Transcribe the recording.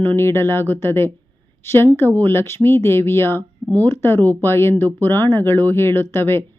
ನೀಡಲಾಗುತ್ತದೆ. ಶಂಖವು ಲಕ್ಷ್ಮೀದೇವಿಯ ಮೂರ್ತರೂಪ ಎಂದು ಪುರಾಣಗಳು ಹೇಳುತ್ತವೆ.